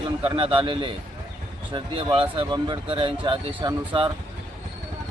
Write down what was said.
करण्यात आलेले श्रद्धेय बाळासाहेब आंबेडकर यांच्या आदेशानुसार.